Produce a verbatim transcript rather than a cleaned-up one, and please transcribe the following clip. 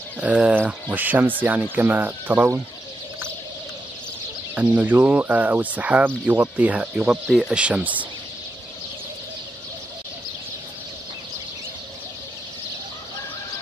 آه والشمس يعني كما ترون النجوم أو السحاب يغطيها، يغطي الشمس.